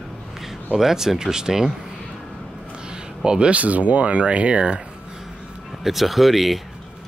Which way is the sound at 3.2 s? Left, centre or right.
Right.